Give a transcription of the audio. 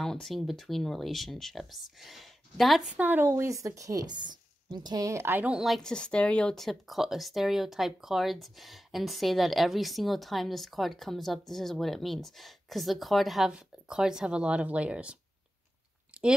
Bouncing between relationships. That's not always the case. Okay, I don't like to stereotype cards and say that every single time this card comes up, this is what it means, because the cards have a lot of layers.